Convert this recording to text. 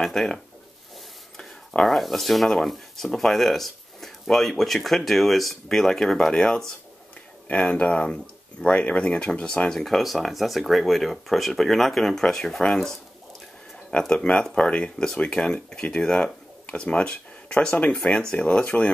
Theta. All right, let's do another one. Simplify this. Well, what you could do is be like everybody else and write everything in terms of sines and cosines. That's a great way to approach it, but you're not going to impress your friends at the math party this weekend if you do that as much. Try something fancy. Let's really